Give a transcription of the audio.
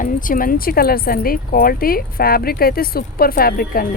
మంచి మంచి కలర్స్ అండి. క్వాలిటీ ఫ్యాబ్రిక్ అయితే సూపర్ ఫ్యాబ్రిక్ అండి.